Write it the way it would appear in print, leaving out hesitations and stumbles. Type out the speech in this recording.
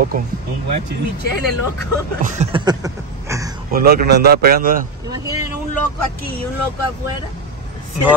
Loco. Un guachi. Michelle, el loco. Un loco nos andaba pegando, ¿eh? Imaginen un loco aquí y un loco afuera. No.